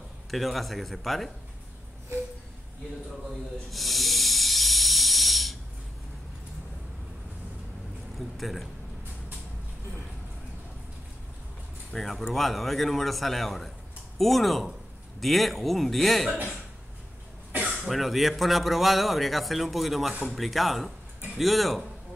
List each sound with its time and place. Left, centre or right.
0.3 s speech: centre
3.7 s hiss: centre
8.4 s a man's voice: centre
11.9 s speech: centre
17.5 s cough: right
17.7 s speech: centre